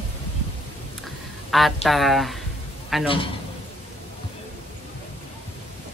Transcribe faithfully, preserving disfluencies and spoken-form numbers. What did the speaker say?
At uh, ano,